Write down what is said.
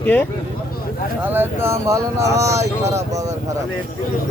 কে? তালের দাম ভালো না ভাই, খারাপ, বাজার খারাপ।